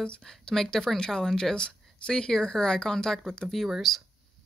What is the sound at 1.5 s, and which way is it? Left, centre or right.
Speech, left.